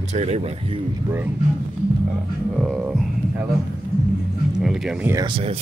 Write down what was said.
I tell you, they run huge, bro. Hello. Look at him. He answered his